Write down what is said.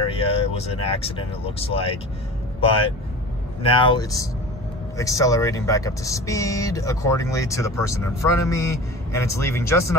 Area. It was an accident, it looks like, but now it's accelerating back up to speed accordingly to the person in front of me, and it's leaving just enough.